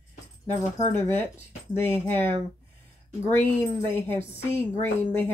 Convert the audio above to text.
Never heard of it. They have green, they have sea green, they